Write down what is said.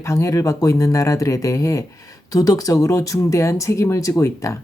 방해를 받고 있는 나라들에 대해 도덕적으로 중대한 책임을 지고 있다.